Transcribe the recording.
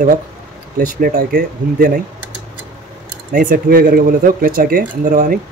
वक्त clutch plate आके घूमते नहीं, नहीं सेट हुए करके बोले तो क्लच आके अंदर वानी।